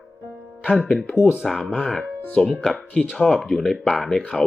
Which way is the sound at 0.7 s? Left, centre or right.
Centre.